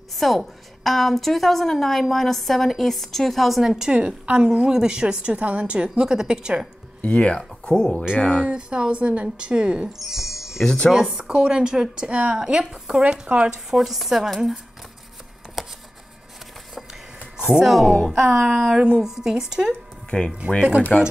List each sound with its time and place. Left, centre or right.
0.1 s a woman's voice: centre
3.9 s a woman's voice: right
7.0 s speech: left
7.6 s speech: centre
8.2 s speech: left
8.5 s a woman's voice: centre
9.9 s music: centre
10.6 s speech: centre
11.1 s a woman's voice: centre
13.5 s a woman's voice: centre
15.6 s a sound: centre
17.5 s a woman's voice: centre
18.1 s a woman's voice: centre
20.1 s speech: centre